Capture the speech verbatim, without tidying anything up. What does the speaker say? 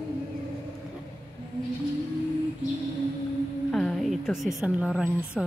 Uh, ito si San Lorenzo.